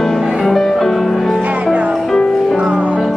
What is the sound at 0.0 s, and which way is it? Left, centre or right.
Music, centre.